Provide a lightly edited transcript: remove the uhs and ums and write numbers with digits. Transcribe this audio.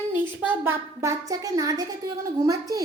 নিষ্পাপ বাচ্চাকে না দেখে তুই এখনো ঘুমাচ্ছিস?